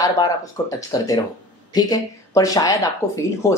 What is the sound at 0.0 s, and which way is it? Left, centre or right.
Speech, centre.